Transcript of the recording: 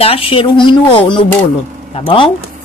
Dá cheiro ruim no bolo, tá bom?